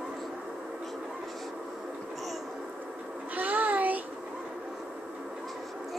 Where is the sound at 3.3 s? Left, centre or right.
Right.